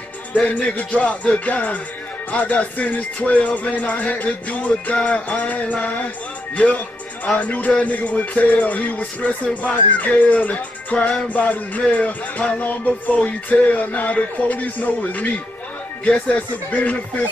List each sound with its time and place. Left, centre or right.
0.4 s music: centre
6.5 s speech: centre
7.3 s music: left